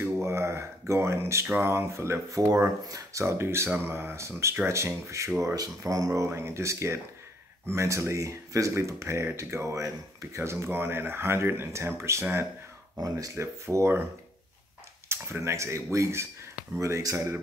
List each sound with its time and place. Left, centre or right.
0.2 s a sound: right
1.6 s speech: right
2.4 s speech: right
5.6 s speech: right
6.2 s speech: right
15.0 s speech: right